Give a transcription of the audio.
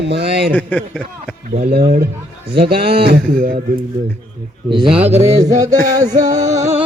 માર બલડ જગા જાગ રે જગા.